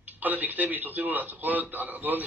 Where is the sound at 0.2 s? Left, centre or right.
Right.